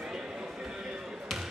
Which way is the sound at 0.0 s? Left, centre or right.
Centre.